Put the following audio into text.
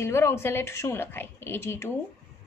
Silver oxalate શું લખાય? Ag2.